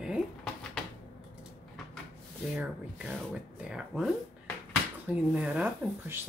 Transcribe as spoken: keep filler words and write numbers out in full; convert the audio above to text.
Okay, there we go with that one. Clean that up and push